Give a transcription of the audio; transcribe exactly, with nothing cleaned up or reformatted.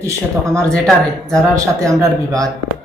শতক আমার জেটারে, যারার সাথে আমরার বিবাদ।